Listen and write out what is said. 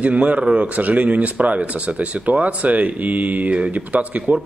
Один мэр, к сожалению, не справится с этой ситуацией, и депутатский корпус.